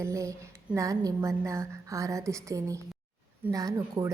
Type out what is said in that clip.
ನಾನು ನಿಮ್ಮನ್ನು ಆರಾಧಿಸ್ತೀನಿ. ನಾನು ಕೂಡ.